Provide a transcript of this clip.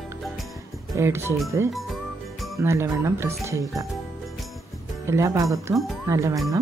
Add ചെയ്ത് നല്ലവണ്ണം press ചെയ്യുക. എല്ലാ ഭാഗത്തും നല്ലവണ്ണം.